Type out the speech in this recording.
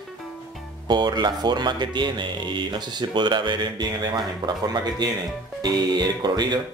Por la forma que tiene, y no sé si se podrá ver bien en la imagen, por la forma que tiene y el colorido.